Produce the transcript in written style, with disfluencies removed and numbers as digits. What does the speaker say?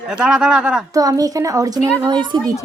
দাঁড়া দাঁড়া দাঁড়া। তো আমি এখানে অরিজিনাল ভয়েসই দিচ্ছি।